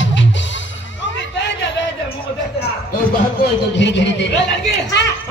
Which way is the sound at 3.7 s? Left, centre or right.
Left.